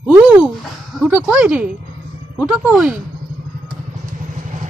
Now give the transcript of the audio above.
হুটো কই রে? হুটো কই?